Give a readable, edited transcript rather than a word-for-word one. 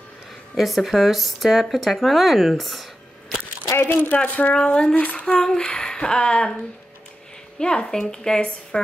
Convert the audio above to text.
It's supposed to protect my lens. I think that's where I'll end this vlog. Yeah, thank you guys for